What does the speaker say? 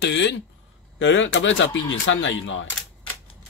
短，咁樣就變完身啦，原來。